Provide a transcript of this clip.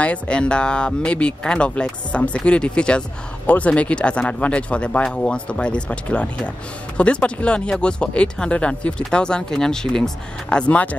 Nice, and maybe kind of like some security features also make it as an advantage for the buyer who wants to buy this particular one here. So this particular one here goes for 850,000 Kenyan shillings, as much.